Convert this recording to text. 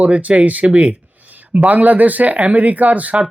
করেছে এই শিবির। বাংলাদেশে আমেরিকার স্বার্থ।